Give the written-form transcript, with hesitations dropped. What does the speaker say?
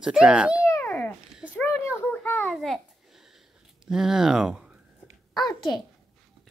It's a trap. Here! It's Roneo who has it. No. Okay.